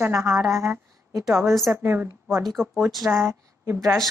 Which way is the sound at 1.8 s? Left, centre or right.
Right.